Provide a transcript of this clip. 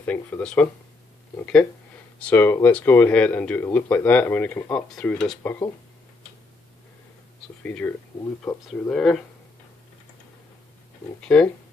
I think, for this one. Okay, so let's go ahead and do a loop like that. I'm going to come up through this buckle. So feed your loop up through there. Okay.